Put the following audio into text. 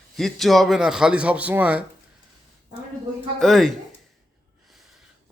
কিচ্ছু হবে না, খালি সব সময়। এই।